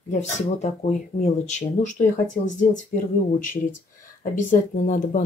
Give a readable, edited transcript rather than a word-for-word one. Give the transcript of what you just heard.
для всего такой мелочи. Ну, что я хотела сделать в первую очередь. Обязательно надо